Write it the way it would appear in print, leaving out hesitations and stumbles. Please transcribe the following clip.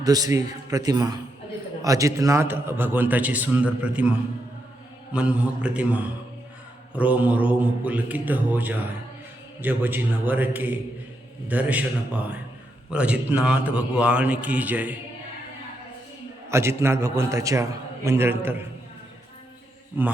दुसरी प्रतिमा अजितनाथ भगवंताची सुंदर प्रतिमा, मनमोहक प्रतिमा. रोम रोम पुलकित हो जाय जब जिनवर के दर्शन पाय. बोल अजितनाथ भगवान की जय. अजितनाथ भगवंताच्या मंदिरानंतर.